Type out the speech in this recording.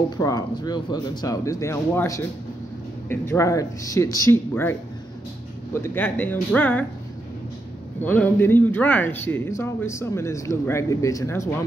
Problems, real fucking talk. This damn washer and dryer shit cheap, right? But the goddamn dryer, one of them didn't even dry and shit. It's always something in this little raggedy bitch, and that's why I'm